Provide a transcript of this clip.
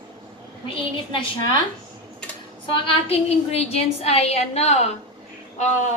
Mainit na siya. So, ang aking ingredients ay ano,